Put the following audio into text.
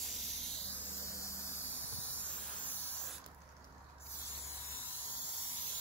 (no speech)